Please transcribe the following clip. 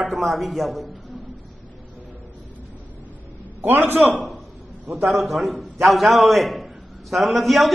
આવી ગયા હોય. કોણ છો? હું તારો ધણી. જાઓ જાઓ, હવે શરમ નથી આવતી?